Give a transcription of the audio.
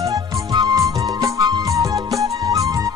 (no speech)